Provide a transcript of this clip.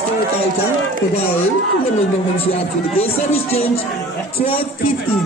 Tai chang, goodbye. Service change, 12-15.